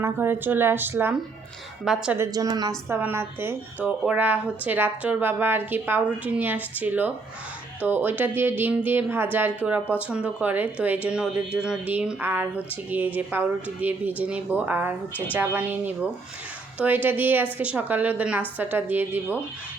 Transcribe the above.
রান্নাঘরে চলে আসলাম বাচ্চাদের জন্য নাস্তা বানাতে। তো ওরা হচ্ছে রাত্রর বাবা আর কি পাউরুটি নিয়ে আসছিল, তো ওইটা দিয়ে ডিম দিয়ে ভাজা আর কি ওরা পছন্দ করে। তো এই জন্য ওদের জন্য ডিম আর হচ্ছে গিয়ে যে পাউরুটি দিয়ে ভেজে নিব, আর হচ্ছে চা বানিয়ে নিব। তো এটা দিয়ে আজকে সকালে ওদের নাস্তাটা দিয়ে দিব।